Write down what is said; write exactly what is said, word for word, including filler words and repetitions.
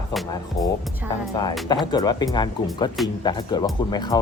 ส่งงานครบ ใช่ ตั้งใจ แต่ถ้าเกิดว่าเป็นงานกลุ่มก็จริง แต่ถ้าเกิดว่าคุณไม่เข้า